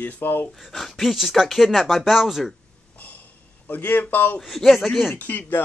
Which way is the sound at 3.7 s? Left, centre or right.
Left.